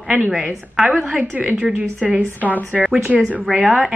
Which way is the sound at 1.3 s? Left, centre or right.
Right.